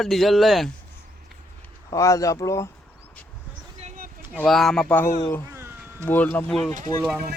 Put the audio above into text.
Diesel લઈને અવાજ આપણો. હવે આમાં પાછું બોર ને બોર ખોલવાનું.